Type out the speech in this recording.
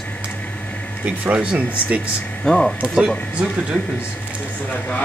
Big frozen sticks. Oh, Zooper Doopers.